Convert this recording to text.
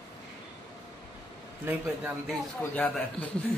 नहीं पहचानती इसको ज्यादा।